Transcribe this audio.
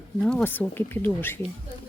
На високій підошві.